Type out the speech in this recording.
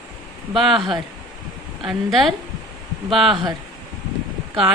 बाहर, अंदर बाहर।